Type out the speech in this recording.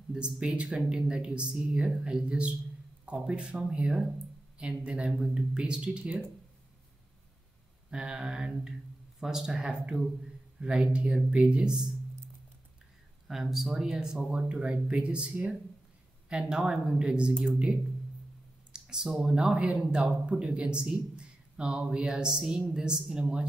This page content that you see here, I'll just copy it from here and then I'm going to paste it here. And first I have to write here pages. I'm sorry, I forgot to write pages here. And now I'm going to execute it. So now here in the output you can see we are seeing this in a much